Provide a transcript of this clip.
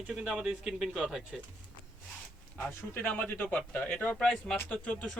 নিচে কিন্তু আমাদের স্ক্রিন প্রিন্ট করা থাকছে। আর সুতি নামাজি দোপাট্টা, এটার প্রাইস মাত্র 1400।